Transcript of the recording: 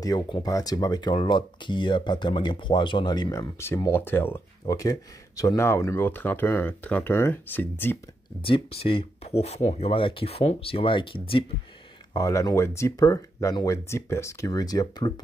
Konparativman avèk yon lòt ki pa tèlman gen pwazon nan li menm. Se mòtèl. Ok? So now, nimewo 31. 31, se deep. Deep, se pwofon. Yon bagay ki fon, se yon bagay ki deep. La nou wè deeper, la nou wè deepest, ki vle di pli.